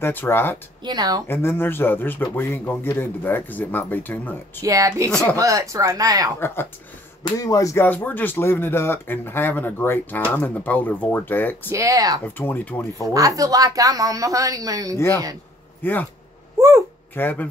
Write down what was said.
That's right. You know. And then there's others, but we ain't going to get into that because it might be too much. Yeah, it'd be too much right now. Right. But anyways, guys, we're just living it up and having a great time in the polar vortex of 2024. I feel like I'm on my honeymoon again. Yeah. Woo! Cabin.